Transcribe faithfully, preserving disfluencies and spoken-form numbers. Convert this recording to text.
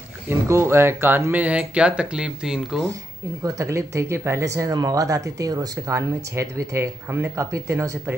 इनको कान में है, क्या तकलीफ थी इनको? इनको तकलीफ थी कि पहले से मवाद आती थी और उसके कान में छेद भी थे। हमने काफ़ी दिनों से।